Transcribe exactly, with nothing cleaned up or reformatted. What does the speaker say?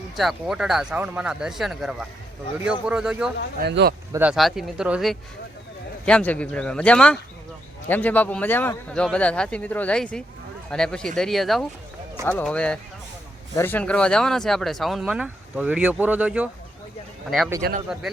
ઊંચા કોટડા સાઉન્ડમાંના દર્શન કરવા. તો વિડીયો પૂરો જોજો. અને જો બધા સાથી મિત્રો છે. કેમ છે બિપ્રભાઈ, મજામાં? કેમ છે બાપુ, મજામાં? જો બધા સાથી મિત્રો જાય છે અને પછી દરિયા જાવું. હાલો, હવે દર્શન કરવા જવાના છે આપણે સાઉન્ડમાંના. તો વિડીયો પૂરો જોજો અને આપણી ચેનલ પર.